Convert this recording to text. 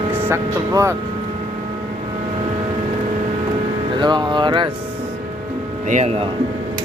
Sakto po. 2 oras. Ayan o. Oh.